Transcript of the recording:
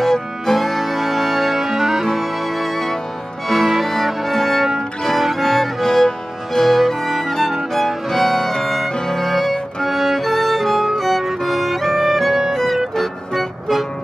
(no speech)